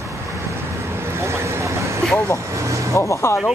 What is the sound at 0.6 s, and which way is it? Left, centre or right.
Vehicle, right.